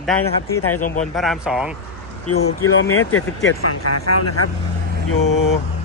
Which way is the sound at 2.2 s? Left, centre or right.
Left.